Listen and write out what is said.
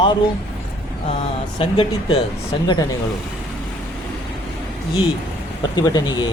ಆರು ಸಂಘಟಿತ ಸಂಘಟನೆಗಳು ಈ ಪ್ರತಿಭಟನೆಗೆ.